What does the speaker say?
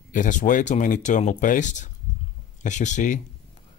It has way too many thermal paste, as you see.